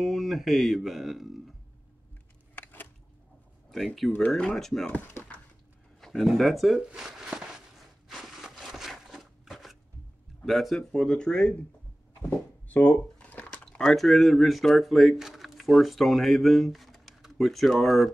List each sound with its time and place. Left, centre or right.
0.0 s speech: centre
2.5 s a sound: left
3.7 s speech: centre
4.8 s speech: centre
5.9 s speech: centre
6.9 s a sound: centre
10.4 s speech: centre
12.2 s a sound: left
13.7 s speech: centre